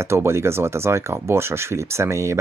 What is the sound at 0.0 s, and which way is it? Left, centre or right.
Speech, right.